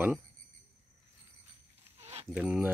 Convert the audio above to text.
One. Then.